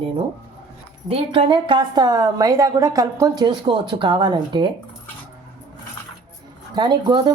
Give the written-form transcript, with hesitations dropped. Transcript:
నేను దీంట్లోనే కాస్త మైదా కూడా కలుపుకొని చేసుకోవచ్చు కావాలంటే, కానీ గోధుమ.